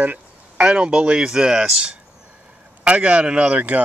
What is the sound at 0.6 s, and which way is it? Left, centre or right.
Speech, centre.